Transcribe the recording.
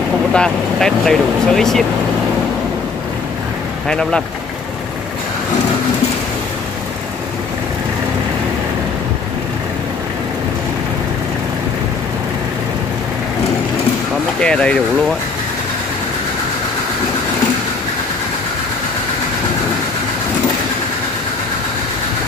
Kubota test đầy đủ sới xiếc 255. Có máy che đầy đủ luôn á.